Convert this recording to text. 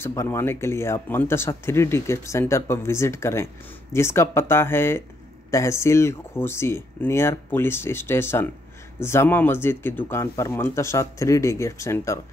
बनवाने के लिए आप मंतशा 3D gift centre पर विज़िट करें, जिसका पता है तहसील Ghosi, near police station, Jama Masjid की दुकान पर मंतशा 3D gift centre.